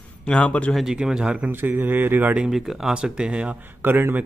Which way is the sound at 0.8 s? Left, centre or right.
Centre.